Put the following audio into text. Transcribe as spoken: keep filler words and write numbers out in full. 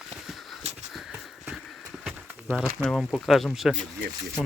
Зараз ми вам покажемо ще. Є, є, є.